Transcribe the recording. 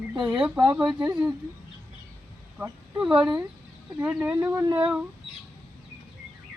బిడ్డ ఏ పాపం చేసింది? పట్టుబడి 2 ఏళ్ళు కూడా లేవు.